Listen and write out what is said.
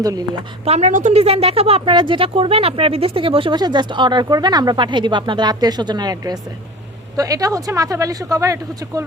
আলহামদুলিল্লাহ। তো আমরা নতুন ডিজাইন দেখাবো, আপনারা যেটা করবেন, আপনারা বিদেশ থেকে বসে বসে জাস্ট অর্ডার করবেন, আমরা পাঠিয়ে দিব আপনাদের আত্মীয় স্বজনের অ্যাড্রেসে। তো এটা হচ্ছে মাথার বালিশের কভার, এটা হচ্ছে কোল।